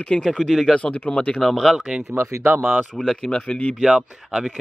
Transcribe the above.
كاين quelques délégations diplomatiques راهم غالقين كيما في Damas ولا كيما في ليبيا avec.